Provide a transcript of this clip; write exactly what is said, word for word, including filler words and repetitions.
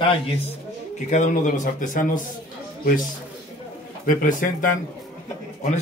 Detalles que cada uno de los artesanos pues representan. Con